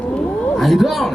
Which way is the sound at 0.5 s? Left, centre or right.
Centre.